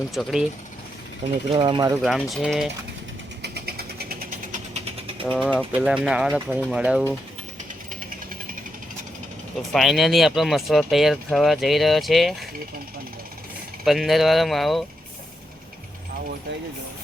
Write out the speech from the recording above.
ચોકડી. તો મિત્રો, આ મારું ગામ છે. તો પેલા અમને આવા તો ફરી મળાવું. તો ફાઇનલી આપણો મસાલો તૈયાર થવા જઈ રહ્યો છે. 15 વાળો માવો. આવો.